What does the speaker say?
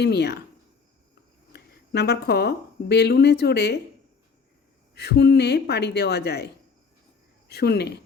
মিয়া। Number খ, বেলুনে চড়ে শূন্যে পাড়ি দেওয়া যায়। শূন্যে।